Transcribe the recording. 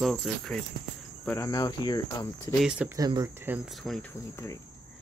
Bugs are crazy. But I'm out here, today's September 10th, 2023.